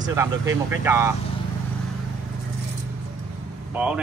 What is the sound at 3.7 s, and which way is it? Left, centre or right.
Speech, centre.